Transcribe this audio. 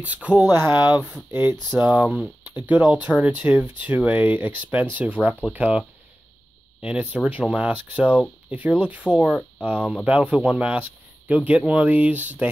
It's cool to have. It's a good alternative to a expensive replica, and it's the original mask. So if you're looking for a Battlefield 1 mask, go get one of these. They